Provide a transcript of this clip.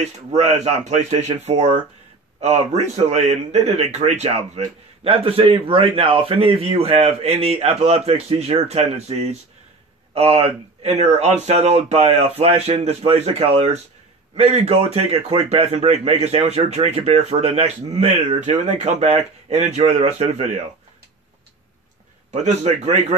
Rez on PlayStation 4 recently, and they did a great job of it. Now, I have to say right now, if any of you have any epileptic seizure tendencies, and are unsettled by flashing displays of colors, maybe go take a quick bathroom break, make a sandwich, or drink a beer for the next minute or two, and then come back and enjoy the rest of the video. But this is a great, great